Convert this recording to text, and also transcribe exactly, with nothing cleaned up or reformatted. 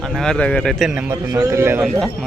అన్నగారి దగ్గర అయితే నెంబర్ నోటు లేదంట.